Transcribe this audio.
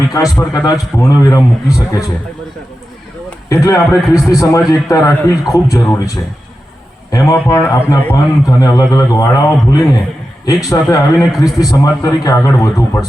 વિકાસ પર કદાચ પૂર્ણ વિરામ મૂકી શકે છે. એટલે આપણે ખ્રિસ્તી સમાજ એકતા રાખવી ખૂબ જરૂરી છે. એમાં પણ આપના પંથ અને અલગ અલગ વાડાઓ ભૂલીને એક સાથે આવીને ખ્રિસ્તી સમાજ તરીકે આગળ વધવું પડશે.